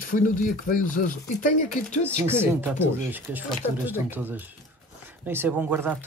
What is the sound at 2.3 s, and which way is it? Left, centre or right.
Speech, centre.